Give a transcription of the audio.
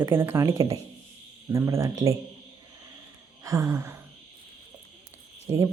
ഇതൊക്കെ ഒന്ന് കാണിക്കണ്ടേ നമ്മുടെ നാട്ടിലെ. ശരിക്കും.